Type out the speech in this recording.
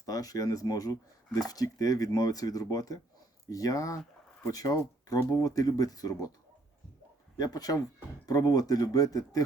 Що я не зможу десь втікти, відмовитися від роботи. Я почав пробувати любити цю роботу. Я почав пробувати любити тих.